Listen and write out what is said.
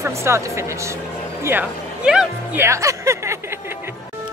From start to finish. Yeah.